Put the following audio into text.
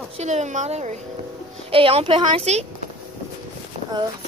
She live in Mount Airy. Hey, y'all wanna play hide and seek?